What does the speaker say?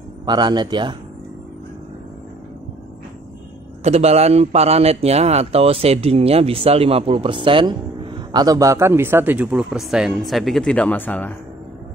Paranet ya. Ketebalan paranetnya atau shadingnya bisa 50% atau bahkan bisa 70%. Saya pikir tidak masalah.